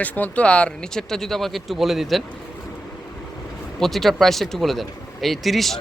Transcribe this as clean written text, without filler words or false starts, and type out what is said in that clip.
পর্যন্ত। আর নিচেরটা যদি আমাকে একটু বলে দিতেন, প্রত্যেকটার প্রাইসটা একটু বলে দেন। এই 30।